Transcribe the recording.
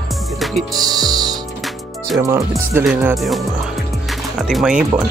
Kita kits. So yung mga kids, dalhin natin yung ating mga ibon.